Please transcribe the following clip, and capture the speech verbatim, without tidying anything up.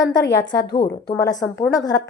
नंतर याचा धूर तुम्हाला संपूर्ण घरात.